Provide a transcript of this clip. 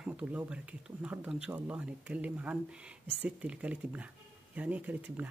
ورحمة الله وبركاته. النهاردة إن شاء الله هنتكلم عن الست اللي كلت ابنها. يعني إيه كلت ابنها؟